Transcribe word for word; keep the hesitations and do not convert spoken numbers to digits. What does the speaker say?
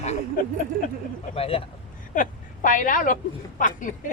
ไปแล้ว ไปแล้วลงไป